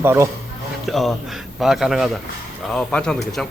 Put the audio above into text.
바로 다 가능하다. 아, 반찬도 괜찮고.